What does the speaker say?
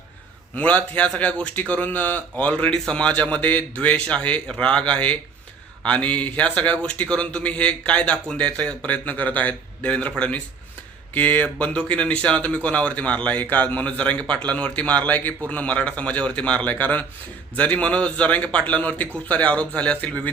मुळात ह्या सगळ्या गोष्टी करून ऑलरेडी समाजामध्ये द्वेष आहे, राग आहे आणि ह्या सगळ्या गोष्टी करून तुम्ही हे काय दाखवून द्यायचा प्रयत्न करत आहेत देवेंद्र फडणवीस, की बंदुकीनं निशाणा तुम्ही कोणावरती मारलाय? एका मनोज जरांगे पाटलांवरती मारलाय की पूर्ण मराठा समाजावरती मारलाय? कारण जरी मनोज जरांगे पाटलांवरती खूप सारे आरोप झाले असतील विविध.